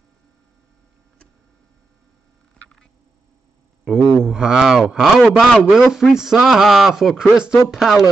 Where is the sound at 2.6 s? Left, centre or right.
Centre.